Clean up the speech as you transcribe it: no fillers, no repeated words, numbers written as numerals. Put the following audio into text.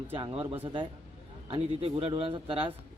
आमच्या अंगावर बसत आहे आणि तिथे गुराढोरांचा त्रास.